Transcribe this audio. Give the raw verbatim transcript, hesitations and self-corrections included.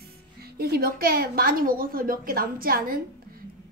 이렇게 몇 개 많이 먹어서 몇 개 남지 않은.